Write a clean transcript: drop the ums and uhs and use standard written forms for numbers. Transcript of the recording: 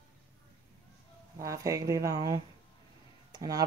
I've had it on. And I